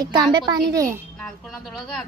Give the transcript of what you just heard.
तांबे पानी दे. ನಾದ್ಕೊಳೋದೊಳಗೆ.